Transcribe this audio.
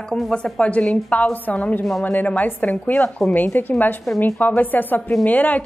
Como você pode limpar o seu nome de uma maneira mais tranquila? Comenta aqui embaixo pra mim qual vai ser a sua primeira